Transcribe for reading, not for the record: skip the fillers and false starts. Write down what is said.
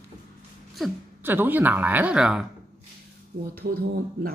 这东西哪来的这？我偷偷拿。